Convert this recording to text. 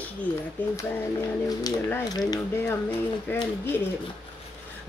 Shit, I can't find out in real life. Ain't no damn man trying to get at me.